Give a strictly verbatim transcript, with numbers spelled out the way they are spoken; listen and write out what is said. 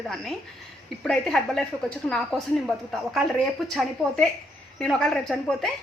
దాన్ని. ఇప్పుడైతే హెర్బల్ లైఫ్లోకి వచ్చాక నా కోసం నేను బతుకుతా. ఒకవేళ రేపు చనిపోతే, నేను ఒకవేళ రేపు చనిపోతే.